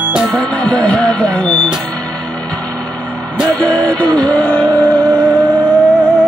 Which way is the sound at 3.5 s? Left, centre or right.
Centre.